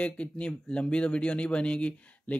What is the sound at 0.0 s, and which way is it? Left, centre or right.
Speech, centre.